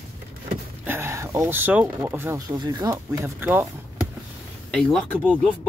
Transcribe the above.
Also, what else have we got? We have got a lockable glove